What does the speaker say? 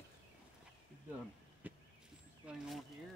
She's done. Put this thing on here.